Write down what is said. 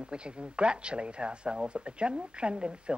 We can congratulate ourselves that the general trend in film.